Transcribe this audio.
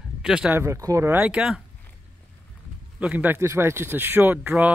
Just over a quarter acre. Looking back this way, it's just a short drive.